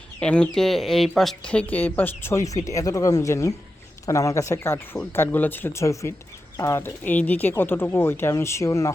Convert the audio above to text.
এমনিতে এই পাশ থেকে এই পাশ 6 ফিট এতটুকু আমি জানি, কারণ আমার কাছে কাঠগুলো ছিল 6 ফিট। আর এই দিকে কতটুকু ওইটা আমি শিওর না।